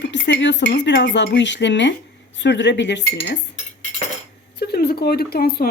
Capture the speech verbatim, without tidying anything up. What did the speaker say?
Köpüklü seviyorsanız biraz daha bu işlemi sürdürebilirsiniz. Sütümüzü koyduktan sonra